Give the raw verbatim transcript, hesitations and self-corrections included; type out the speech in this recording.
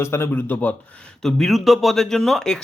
স্থানীয় বিরুদ্ধ পদ। তো বিরুদ্ধ পদের জন্য।